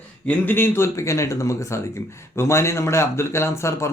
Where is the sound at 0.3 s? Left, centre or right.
Left.